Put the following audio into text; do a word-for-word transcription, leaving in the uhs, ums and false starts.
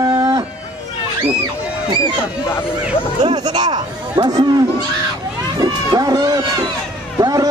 Masih Garut, Garut.